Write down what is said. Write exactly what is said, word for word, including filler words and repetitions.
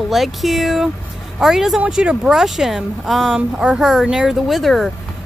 Leg cue, or he doesn't want you to brush him um, or her near the wither.